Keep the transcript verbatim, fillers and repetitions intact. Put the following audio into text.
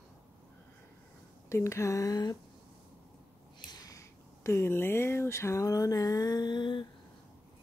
ตื่นครับ ตื่นแล้วเช้าแล้วนะ